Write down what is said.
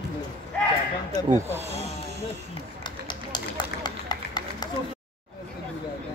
Ooh.